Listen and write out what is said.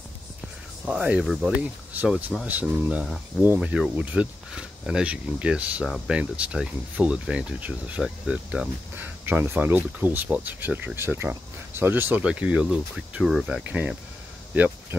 Hi everybody. So it's nice and warm here at Woodford, and as you can guess, Bandit's taking full advantage of the fact that trying to find all the cool spots, etc., etc. So I just thought I'd give you a little quick tour of our camp. Yep,